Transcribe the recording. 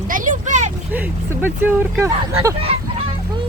Та любе. Собацюрка.